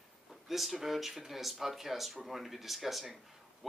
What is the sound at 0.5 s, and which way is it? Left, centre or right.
Speech, centre.